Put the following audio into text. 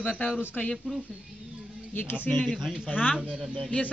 बताया और उसका ये प्रूफ है, ये किसी ने नहीं। हाँ, ये।